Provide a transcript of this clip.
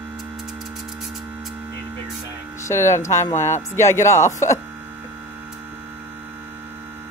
Need a bigger tank. Should have done time lapse. Yeah, get off.